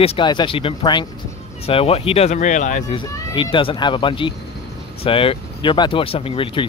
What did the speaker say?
This guy's actually been pranked. So what he doesn't realize is he doesn't have a bungee. So you're about to watch something really, truly